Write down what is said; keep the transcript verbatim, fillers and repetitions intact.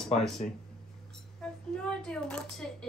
Spicy. I have no idea what it